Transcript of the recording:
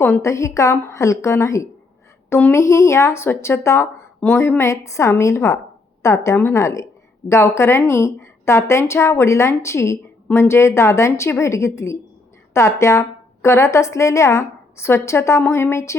कोणतंही काम हलकं नाही. तुम्हीही या स्वच्छता मोहिमेत सामील व्हा, तात्या म्हणाले. गावकऱ्यांनी तात्यांच्या वडिलांची म्हणजे दादांची भेट घेतली. तात्या करत असलेल्या स्वच्छता मोहिमेची.